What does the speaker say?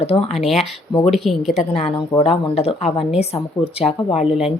అనే మొగుడికి ఇంగిత జ్ఞానం కూడా ఉండదు. అవన్నీ సమకూర్చాక వాళ్ళు లంచ్.